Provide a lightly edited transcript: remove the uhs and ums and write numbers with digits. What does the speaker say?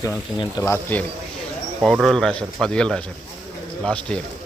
Syngenta last year powder రాశారు, 10,000 రాశారు last year.